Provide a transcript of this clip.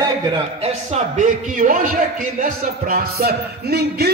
Alegra é saber que hoje aqui nessa praça ninguém.